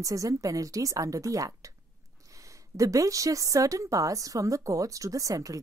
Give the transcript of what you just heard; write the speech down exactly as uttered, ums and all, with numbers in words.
And penalties under the Act. The bill shifts certain powers from the courts to the central.